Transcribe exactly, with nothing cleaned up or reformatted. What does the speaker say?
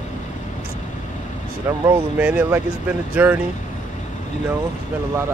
Shit, I'm rolling, man. It like it's been a journey. You know, it's been a lot of